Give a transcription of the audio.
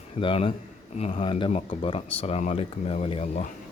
ഇതാണ് മഹാന്റെ മക്ബറ. അസ്സലാമു അലൈക്കും യാ വലി അല്ലാഹ്.